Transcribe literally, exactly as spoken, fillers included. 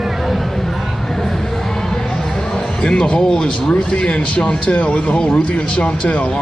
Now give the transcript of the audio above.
In the hole is Ruthie and Chantel. In the hole, Ruthie and Chantel.